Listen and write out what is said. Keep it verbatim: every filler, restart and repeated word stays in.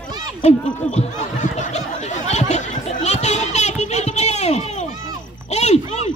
Oh, oh, oh. Natawag na, pumito kayo! Oy!